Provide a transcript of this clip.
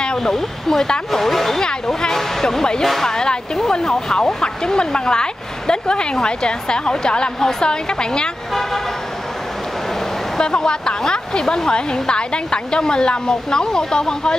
Nào đủ 18 tuổi, đủ ngày đủ tháng, chuẩn bị giúp Huệ là chứng minh hộ khẩu hoặc chứng minh bằng lái, đến cửa hàng Huệ sẽ hỗ trợ làm hồ sơ các bạn nha. Về phần quà tặng á, thì bên Huệ hiện tại đang tặng cho mình là một nón mô tô phân khối.